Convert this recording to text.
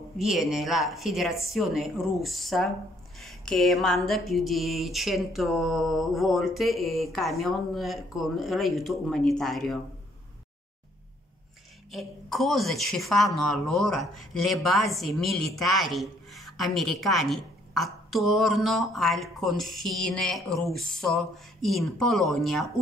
Viene la Federazione Russa che manda più di 100 volte camion con l'aiuto umanitario. E cosa ci fanno allora le basi militari americane attorno al confine russo in Polonia,